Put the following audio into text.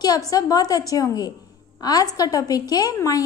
कि आप सब बहुत अच्छे होंगे। आज का टॉपिक है माई।